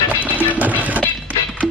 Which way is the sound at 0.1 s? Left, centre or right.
Right.